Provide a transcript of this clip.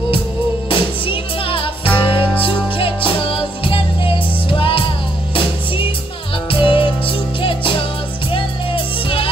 Tu m'as fait tout quelque chose hier le soir. Tu m'as fait tout quelque chose hier le soir.